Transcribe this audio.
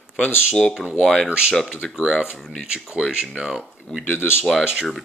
Find the slope and y-intercept of the graph of each equation. Now, we did this last year, but